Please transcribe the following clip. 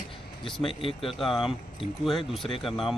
जिसमें एक का नाम टिंकू है, दूसरे का नाम